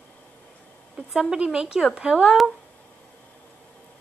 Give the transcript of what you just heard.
Did somebody make you a pillow?